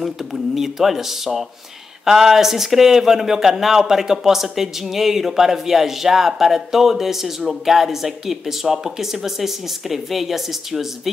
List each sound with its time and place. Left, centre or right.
0.0 s speech: centre